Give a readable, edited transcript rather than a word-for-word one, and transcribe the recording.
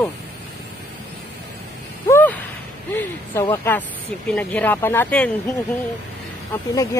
Woo! Sa wakas, yung pinaghirapan natin. Ang pinaghirapan.